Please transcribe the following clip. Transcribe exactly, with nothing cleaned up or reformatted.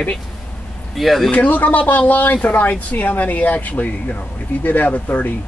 Maybe. Yeah, the, You can look them up online tonight and see how many actually, you know, if he did have a thirty.